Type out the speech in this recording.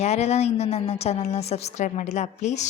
ಯಾರೆಲ್ಲ ಇನ್ನೂ ನನ್ನ ಚಾನಲ್ನ ಸಬ್ಸ್ಕ್ರೈಬ್ ಮಾಡಿಲ್ಲ, ಪ್ಲೀಸ್.